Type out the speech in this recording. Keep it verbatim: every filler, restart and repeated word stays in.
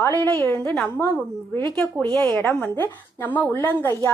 காலையில் எழுந்து நம்ம விழிக்கக்கூடிய இடம் வந்து நம்ம உள்ளங்கையா.